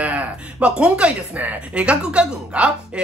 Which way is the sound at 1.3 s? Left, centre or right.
Right.